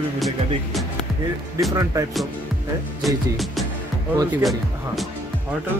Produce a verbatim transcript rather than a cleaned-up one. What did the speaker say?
भी मिलेगा। देखिए ये different types of है। जी जी, बहुत ही बढ़िया। हाँ, होटल।